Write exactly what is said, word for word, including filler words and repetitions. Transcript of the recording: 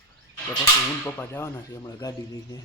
તો પછી હું ને પપ્પા જવાના છે હમણાં ગાડી લઈને.